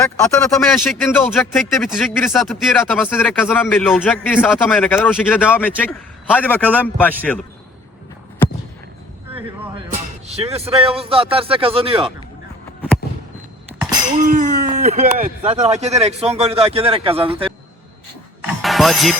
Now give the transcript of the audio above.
Atan atamayan şeklinde olacak. Tek de bitecek. Birisi atıp diğeri atamazsa direkt kazanan belli olacak. Birisi atamayana kadar o şekilde devam edecek. Hadi bakalım başlayalım. Şimdi sıra Yavuz'da, atarsa kazanıyor. Uy, evet, zaten hak ederek son golü de hak ederek kazandı. Pode.